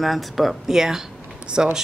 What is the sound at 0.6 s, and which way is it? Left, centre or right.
Speech, centre.